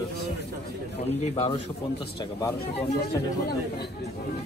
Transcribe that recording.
Only 1250 টাকা, 1250 টাকার মধ্যে।